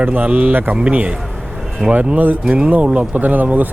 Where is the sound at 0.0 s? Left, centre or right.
Right.